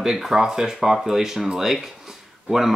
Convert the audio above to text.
Big crawfish population in the lake. One of